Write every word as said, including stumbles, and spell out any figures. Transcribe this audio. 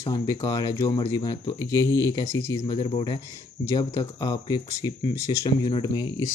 बेकार है, जो मर्ज़ी बने। तो यही एक ऐसी चीज़ मदरबोर्ड है, जब तक आपके सिस्टम यूनिट में इस।